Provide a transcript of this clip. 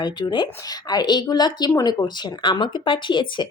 কার্টুনে। আর এইগুলা কি মনে করছেন আমাকে পাঠিয়েছে?